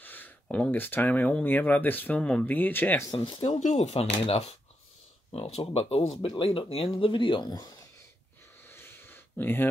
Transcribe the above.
The longest time I only ever had this film on VHS, and still do, funnily enough. We'll talk about those a bit later at the end of the video. We have